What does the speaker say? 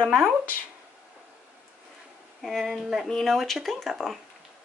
Them out and let me know what you think of them.